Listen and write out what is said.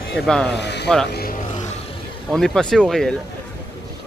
Et ben voilà, on est passé au réel.